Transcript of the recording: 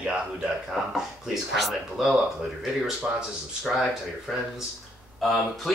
yahoo.com. Please comment below, upload your video responses, subscribe, tell your friends. Please.